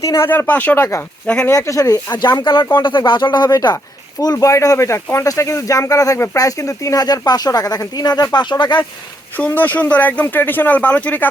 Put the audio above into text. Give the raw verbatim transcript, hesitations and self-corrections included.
তিন হাজার পাঁচশো টাকা। দেখেন এই একটা শাড়ি, আর জাম কালার কন্ট্রাস্ট থাকবে, আঁচলটা হবে এটা, ফুল বডিটা হবে এটা, কন্ট্রাস্টটা কিন্তু জাম কালার থাকবে। প্রাইস কিন্তু তিন হাজার পাঁচশো টাকা। দেখেন তিন হাজার পাঁচশো টাকায় সুন্দর সুন্দর একদম ট্রেডিশনাল বালুচুরি।